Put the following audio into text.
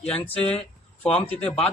यांचे फॉर्म तिथे बाद.